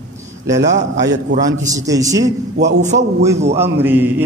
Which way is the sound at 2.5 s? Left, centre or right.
Right.